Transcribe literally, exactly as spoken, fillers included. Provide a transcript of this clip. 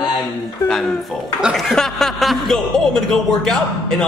I'm, I'm full. You can go, oh, I'm gonna go work out, and